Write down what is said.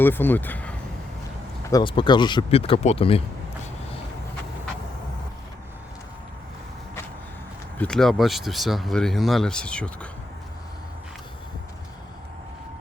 Телефонуйте. Зараз покажу, що під капотом є. Петля, бачите, вся в оригіналі, все чітко.